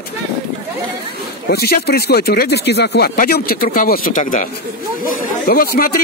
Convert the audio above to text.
Вот сейчас происходит рейдерский захват. Пойдемте к руководству тогда. Ну вот смотри.